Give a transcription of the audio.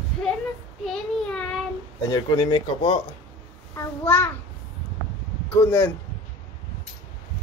Put my penny in. And you're going to make a what? A wasp. Go on then.